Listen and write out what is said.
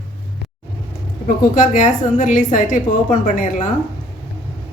இப்போ cooker case வந்து release ஆகிட்டு இப்போ ஓப்பன் பண்ணிடலாம்.